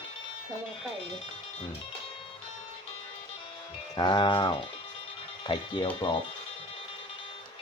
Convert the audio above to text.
ข้าวมันไก่ ข้าว ไข่เจียวกรอบ